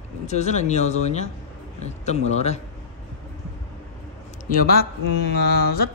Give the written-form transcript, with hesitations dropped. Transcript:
Cũng chơi rất là nhiều rồi nhá. Đây, tâm của nó đây. Nhiều bác rất.